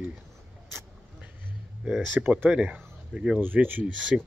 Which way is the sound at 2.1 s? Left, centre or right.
Right.